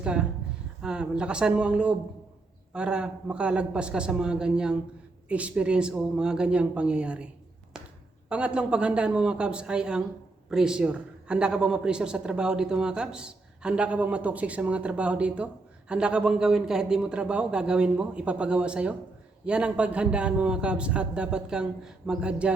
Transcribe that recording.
Ka, lakasan mo ang loob para makalagpas ka sa mga ganyang experience o mga ganyang pangyayari. Pangatlong paghandaan mo, mga Kabs, ay ang pressure. Handa ka bang ma-pressure sa trabaho dito, mga Kabs? Handa ka bang matoxic sa mga trabaho dito? Handa ka bang gawin kahit di mo trabaho, gagawin mo, ipapagawa sa'yo? Yan ang paghandaan mo, mga Kabs, at dapat kang mag-adjust.